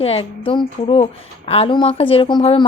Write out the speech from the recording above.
একদম পুরো আলু মাখা যেরকমভাবে।